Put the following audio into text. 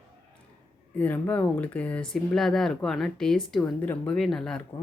இது ரொம்ப உங்களுக்கு சிம்பிளாக தான் இருக்கும், ஆனால் டேஸ்ட்டு வந்து ரொம்பவே நல்லாயிருக்கும்.